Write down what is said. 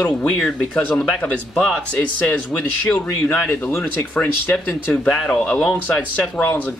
Little weird because on the back of his box it says, with the Shield reunited, the Lunatic Fringe stepped into battle alongside Seth Rollins and